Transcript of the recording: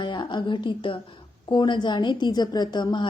अघटित कोण जाणे तिज प्रत.